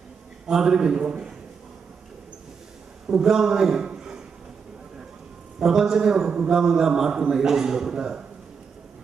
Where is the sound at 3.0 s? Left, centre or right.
Centre.